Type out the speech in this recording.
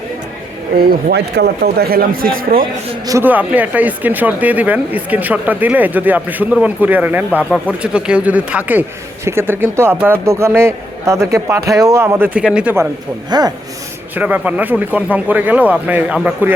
এই হোয়াইট কালারটাও দেখাইলাম 6 প্রো। শুধু আপনি একটা স্ক্রিনশট দিয়ে দিবেন। স্ক্রিনশটটা দিলে যদি আপনি সুন্দরবন কুরিয়ারে নেন বা আপনার পরিচিত কেউ যদি থাকে, সেক্ষেত্রে কিন্তু আপনার দোকানে তাদেরকে পাঠায়ও আমাদের থেকে নিতে পারেন ফোন। হ্যাঁ, সেটা ব্যাপার না, উনি কনফার্ম করে গেলেও আপনি আমরা কুরিয়ার।